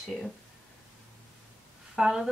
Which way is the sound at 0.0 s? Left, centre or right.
Centre.